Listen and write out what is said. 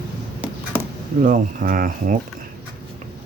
รอง 56